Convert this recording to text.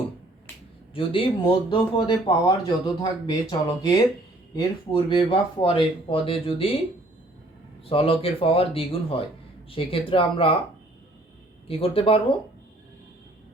যদি মধ্যপদে পাওয়ার যত থাকবে চলকের, এর পূর্বে বা পরের পদে যদি চলকের পাওয়ার দ্বিগুণ হয়, সেক্ষেত্রে আমরা কি করতে পারবো?